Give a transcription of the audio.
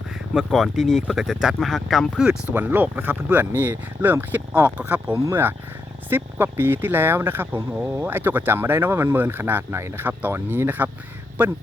เมื่อก่อนตี้นี่เปิ้นก็จะจัดมหกรรมพืชสวนโลกนะครับเพื่อนๆ นี่เริ่มคิดออกก็ครับผมเมื่อ 10 กว่าปี๋ตี้แล้วนะครับผม โอ้ ไอ้โจ้ก็จ๋ำบ่ได้นะว่ามันเมินขนาดไหนนะครับ ต๋อนนี้นะครับ เปิ้น